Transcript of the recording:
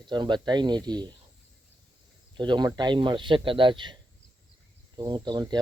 તમને બતાવી નહીં રહી. તો જો મને ટાઈમ મળશે કદાચ તો હું તમને ત્યાં.